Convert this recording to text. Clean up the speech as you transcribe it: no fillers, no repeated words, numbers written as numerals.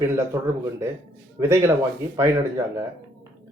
எண்ணில் தொடர்பு கொண்டு விதைகளை வாங்கி பயனடைஞ்சாங்க.